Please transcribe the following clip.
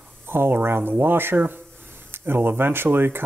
All around the washer. It'll eventually come